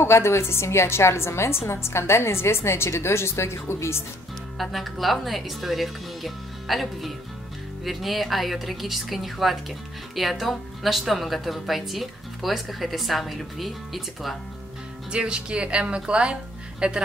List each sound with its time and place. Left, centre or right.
0.0 s a woman's voice: left
4.6 s a woman's voice: centre
15.0 s speech: centre